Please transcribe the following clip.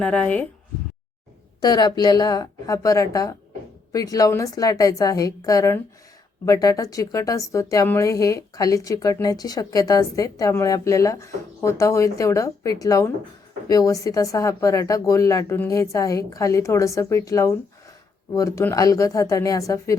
आहे. तर आपल्याला हा पराठा पीठ लावूनच लाटायचा आहे, कारण बटाटा चिकट असतो, त्यामुळे हे खाली चिकटण्याची शक्यता असते. त्यामुळे आपल्याला होता होईल तेवढं पीठ लावून व्यवस्थित असा हा पराठा गोल लाटून घ्यायचा आहे. खाली थोडंसं पीठ लावून वरतून अलगद हाताने असा.